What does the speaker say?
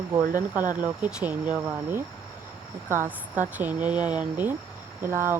Golden కలర్లోకి change అవ్వాలి. కాస్త చేంజ్ అయ్యాయండి. ఇలా.